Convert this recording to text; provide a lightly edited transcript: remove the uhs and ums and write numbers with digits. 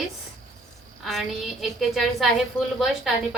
आणि 41 आहे फुल बस्ट आणि.